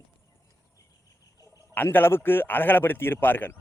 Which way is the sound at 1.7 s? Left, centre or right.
Left.